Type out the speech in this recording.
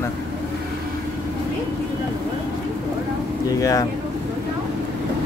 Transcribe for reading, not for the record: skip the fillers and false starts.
Nè. Dây ga.